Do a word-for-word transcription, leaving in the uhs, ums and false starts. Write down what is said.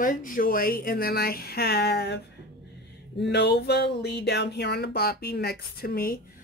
Joy, and then I have Nova Lee down here on the Boppy next to me.